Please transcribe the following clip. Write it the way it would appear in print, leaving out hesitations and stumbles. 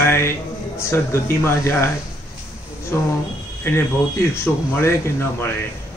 સદગતિમાં જાય, શું એને ભૌતિક સુખ મળે કે ન મળે?